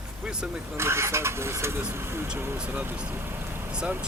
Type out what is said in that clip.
Вписаних на небесах для веселя святкуючи голос радості. Сам.